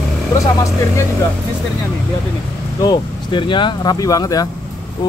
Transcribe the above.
Terus sama setirnya juga, ini setirnya nih, lihat ini. Tuh, setirnya rapi banget ya.